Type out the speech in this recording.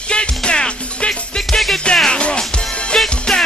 Get down. Get down. Get down.